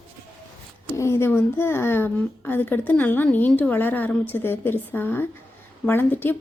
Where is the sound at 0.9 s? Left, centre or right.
Centre.